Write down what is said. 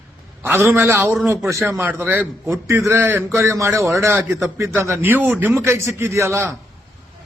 ಅದ್ರ ಮೇಲೆ ಅವ್ರನ್ನ ಪ್ರಶ್ನೆ ಮಾಡ್ತಾರೆ. ಕೊಟ್ಟಿದ್ರೆ ಎನ್ಕ್ವೈರಿ ಮಾಡಿ ಹೊರಗಡೆ ಹಾಕಿ, ತಪ್ಪಿದ್ದಂದ್ರೆ. ನೀವು ನಿಮ್ಮ ಕೈಗೆ ಸಿಕ್ಕಿದ್ಯಲ್ಲ.